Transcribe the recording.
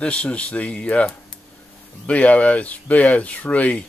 This is the BO3